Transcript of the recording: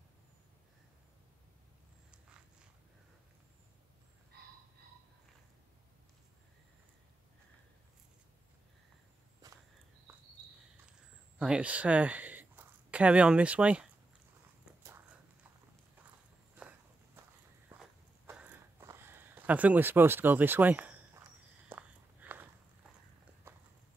Right, let's carry on this way. I think we're supposed to go this way.